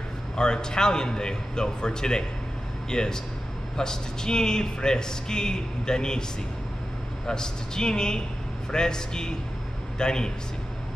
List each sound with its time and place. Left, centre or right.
0.4 s speech: centre
7.2 s speech: centre